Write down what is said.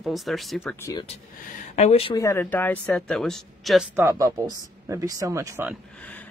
They're super cute. I wish we had a die set that was just thought bubbles. That'd be so much fun.